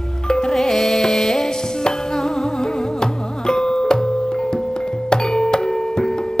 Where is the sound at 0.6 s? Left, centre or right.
Centre.